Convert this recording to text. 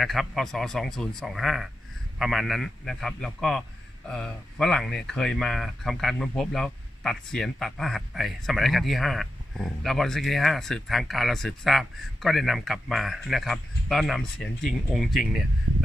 นะครับพศ 2025 ประมาณนั้นนะครับ แล้วก็ ฝรั่งเนี่ยเคยมาทำการค้นพบแล้วตัดเศียรตัดพระหัตถ์ไปสมัยรัชกาลที่ 5 แล้วพอรัชกาลที่ 5 สืบทางการเราสืบทราบก็ได้นำกลับมานะครับ แล้วนำเศียรจริงองค์จริงเนี่ย